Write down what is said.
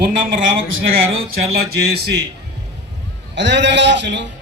పున్నమ్మ రామకృష్ణ గారు, చర్ల జేఏసీ అదేవిధంగా అధ్యక్షులు.